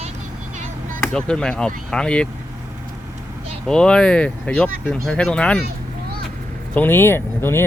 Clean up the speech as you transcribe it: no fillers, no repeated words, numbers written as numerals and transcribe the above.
ยกขึ้นมาเอาพังอีก โอ้ยให้ยกขึ้นให้ตรงนั้น ตรงนี้ตรงนี้